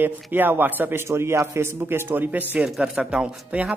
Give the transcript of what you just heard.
या WhatsApp story या Facebook story पे शेयर कर सकता हूँ। तो यहाँ।